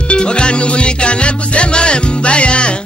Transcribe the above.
Wakanungunika na kusema we mbaya.